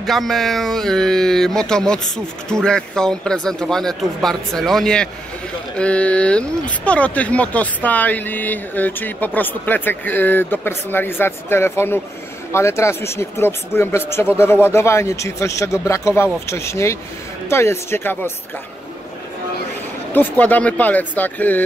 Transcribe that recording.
Gamę motomodsów, które są prezentowane tu w Barcelonie. Sporo tych motostyli, czyli po prostu plecek do personalizacji telefonu, ale teraz już niektóre obsługują bezprzewodowe ładowanie, czyli coś, czego brakowało wcześniej. To jest ciekawostka. Tu wkładamy palec, tak.